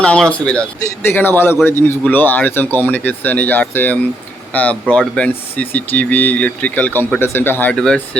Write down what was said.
আমার অসুবিধা আছে। দেখে না ভালো করে জিনিসগুলো। RSM communication, এই যে RSM broadband, CCTV, electrical, computer centre, hardware.